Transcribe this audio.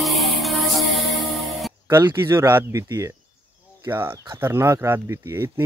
कल की जो रात बीती है, क्या खतरनाक रात बीती है। इतनी।